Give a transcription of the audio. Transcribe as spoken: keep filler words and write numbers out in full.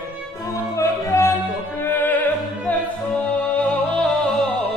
Tutto è pianto che versò.